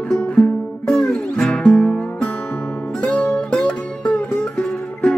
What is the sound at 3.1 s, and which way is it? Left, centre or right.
Music, centre.